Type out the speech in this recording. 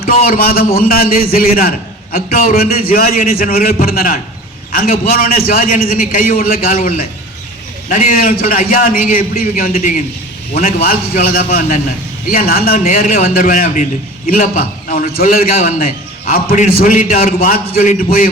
October மாதம் 1ஆம் தேதி செல்கிறார். அக்டோபர் 1 சிவாஜி கணேசன் அவர்கள் பிறந்த நாள். அங்கே போனோடனே சிவாஜி கணேசன் கை ஓடல கால் ஓடல. நடிகர்கள் சொல்ற, ஐயா நீங்கள் எப்படி இங்கே வந்துட்டீங்கன்னு. உனக்கு வாழ்த்து சொல்லதாப்பா வந்தேன். ஐயா நான் தான் நேரில் வந்துடுவேன் அப்படின்ட்டு. இல்லைப்பா நான் உனக்கு சொல்லதுக்காக வந்தேன் அப்படின்னு சொல்லிட்டு அவருக்கு வாழ்த்து சொல்லிட்டு போய்.